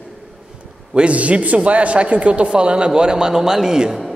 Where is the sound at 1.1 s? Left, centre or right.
Right; by 3.8 s centre.